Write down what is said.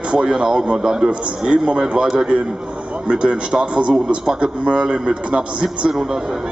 Vor Ihren Augen und dann dürfte es jeden Moment weitergehen mit den Startversuchen des Bucket Merlin mit knapp 1700.